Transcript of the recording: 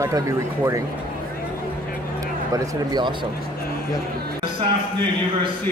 Not gonna be recording, but it's gonna be awesome. Yeah. This afternoon, you're going to see.